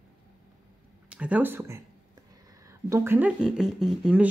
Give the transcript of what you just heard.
هذا هو السؤال. Donc هنا.